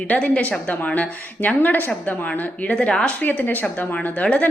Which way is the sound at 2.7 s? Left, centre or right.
Left.